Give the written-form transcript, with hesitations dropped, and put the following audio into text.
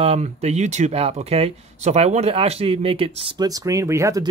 the YouTube app, okay? So if I wanted to actually make it split screen, what you have to do